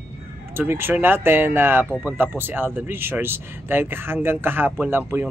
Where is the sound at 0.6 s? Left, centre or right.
Right.